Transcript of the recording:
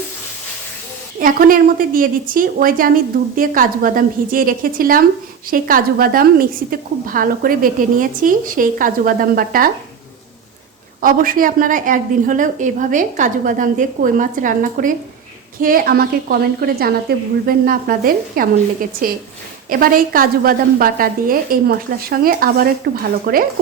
এখন এর মধ্যে দিয়ে দিচ্ছি ওই যে আমি দুধ দিয়ে কাজু বাদাম ভিজিয়ে রেখেছিলাম, সেই কাজু বাদাম মিক্সিতে খুব ভালো করে বেটে নিয়েছি, সেই কাজু বাদাম বাটা। অবশ্যই আপনারা একদিন হলেও এভাবে কাজু বাদাম দিয়ে কই মাছ রান্না করে খেয়ে আমাকে কমেন্ট করে জানাতে ভুলবেন না আপনাদের কেমন লেগেছে। এবার এই কাজু বাদাম বাটা দিয়ে এই মশলার সঙ্গে আবার একটু ভালো করে।